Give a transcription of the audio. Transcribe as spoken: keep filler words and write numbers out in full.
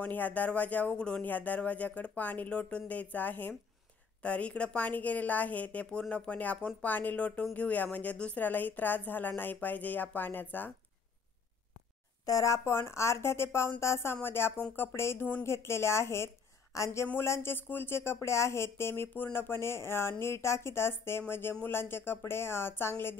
ह्या दरवाजा उघडून ह्या दरवाजाकडे पाणी लोटून द्यायचं आहे. तर इकडं पाणी गेलेलं आहे, ते पूर्णपणे आपण पाणी लोटून घेऊया, म्हणजे दुसऱ्यालाही त्रास झाला नाही पाहिजे या पाण्याचा. तर आपण अर्ध्या ते पाऊण तासामध्ये आपण कपडे धुवून घेतलेले आहेत आणि जे मुलांचे स्कूलचे कपडे आहेत ते मी पूर्णपणे नीळ टाकीत असते, म्हणजे मुलांचे कपडे चांगले.